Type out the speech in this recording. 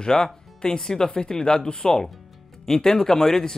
Já tem sido a fertilidade do solo. Entendo que a maioria desses